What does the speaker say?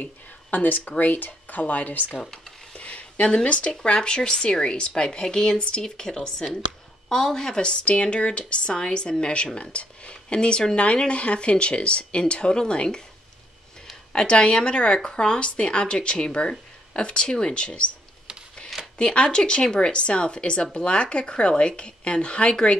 On this great kaleidoscope. Now, the Mystic Rapture series by Peggy and Steve Kittleson all have a standard size and measurement, and these are 9.5 inches in total length, a diameter across the object chamber of 2 inches. The object chamber itself is a black acrylic and high-grade